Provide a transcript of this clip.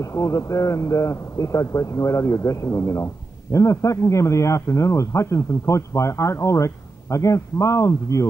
Schools up there, and they start questioning you right out of your dressing room, you know. In the second game of the afternoon was Hutchinson, coached by Art Ulrich, against Mounds View,